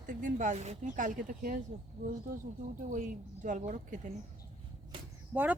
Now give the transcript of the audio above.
প্রত্যেকদিন বাজবে। তুমি কালকে তো খেয়েছো, রোজ রোজ উঠে উঠে ওই জল বরফ খেতে নেই। বরফ।